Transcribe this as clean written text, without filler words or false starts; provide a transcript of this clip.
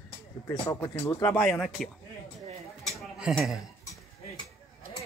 E o pessoal continua trabalhando aqui, ó.